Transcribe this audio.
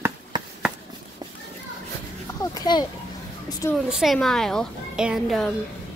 Okay, we're still in the same aisle, and.